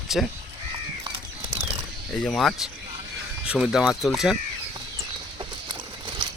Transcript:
এই যে মাছ, সুমিতদা মাছ তুলছে।